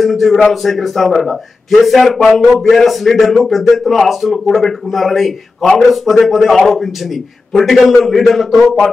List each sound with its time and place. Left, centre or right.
0.0 s a man's voice: centre